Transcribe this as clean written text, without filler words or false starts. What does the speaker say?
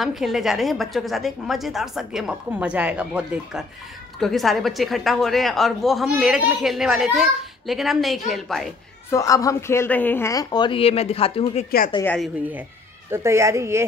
हम खेलने जा रहे हैं बच्चों के साथ एक मज़ेदार सा गेम, आपको मज़ा आएगा बहुत देखकर, क्योंकि सारे बच्चे इकट्ठा हो रहे हैं और वो हम मेरठ में खेलने वाले थे लेकिन हम नहीं खेल पाए। सो अब हम खेल रहे हैं और ये मैं दिखाती हूँ कि क्या तैयारी हुई है। तो तैयारी ये।